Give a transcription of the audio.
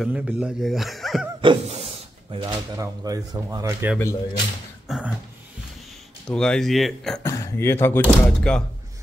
चलने बिल आ जाएगा। मजाक कर रहा हूँ गाइस, हमारा क्या बिल आएगा। तो गाइस ये था कुछ आज का।